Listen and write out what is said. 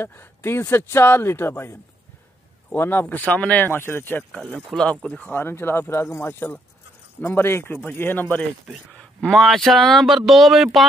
3 से 4 लीटर भाईजान, वरना आपके सामने है। माशाल्लाह चेक कर लें, खुला आपको दिखा रहे हैं, चला फिर आगे। माशाल्लाह नंबर 1 पे भाई, ये है नंबर 1 पे। माशाल्लाह नंबर 2 पे।